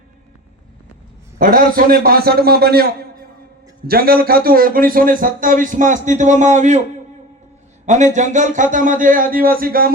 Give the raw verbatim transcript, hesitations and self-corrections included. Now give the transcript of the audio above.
અઢારસો ને બાસઠમાં બન્યો. જંગલ ખાતું ઓગણીસો ને સત્તાવીસમાં અસ્તિત્વમાં આવ્યું અને જંગલ ખાતામાં જે આદિવાસી ગામો.